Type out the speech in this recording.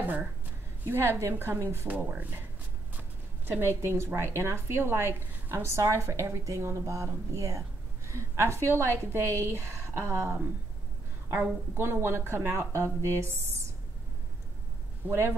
You have them coming forward to make things right. And I feel like, I'm sorry for everything on the bottom. Yeah. I feel like they are going to want to come out of this, whatever.